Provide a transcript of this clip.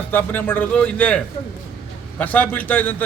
ಸ್ಥಾಪನೆ ಮಾಡಿರೋದು. ಹಿಂದೆ ಕಸ ಬೀಳ್ತಾ ಇದ್ದಂಥ.